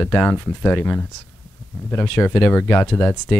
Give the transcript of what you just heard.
Down from 30 minutes. But I'm sure if it ever got to that stage.